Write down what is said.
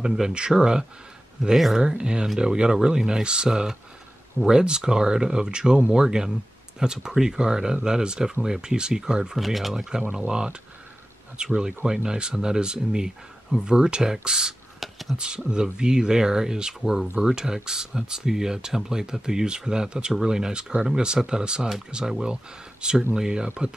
Ventura there, and we got a really nice Reds card of Joe Morgan. That's a pretty card. That is definitely a PC card for me. I like that one a lot. That's really quite nice, and that is in the Vertex. That's the V there is for Vertex. That's the template that they use for that. That's a really nice card. I'm going to set that aside because I will certainly put